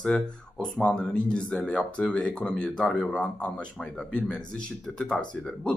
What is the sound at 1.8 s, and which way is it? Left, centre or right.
Speech, left.